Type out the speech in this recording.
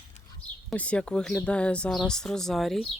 Ось як виглядає зараз розарій.